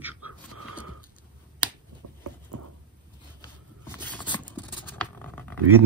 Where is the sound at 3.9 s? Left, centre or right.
Centre.